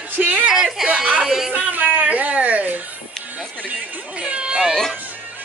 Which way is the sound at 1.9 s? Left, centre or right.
Right.